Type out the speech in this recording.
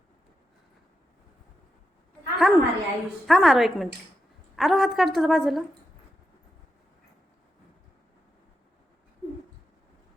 थांब. आयुष. थांब आरो, एक मिनिट. आरो, हात काढ तुझ्या बाजूला.